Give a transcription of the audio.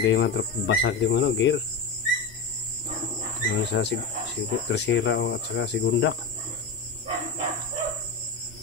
Mga trop, basag yung ano, gear. Doon sa tersera at saka segunda.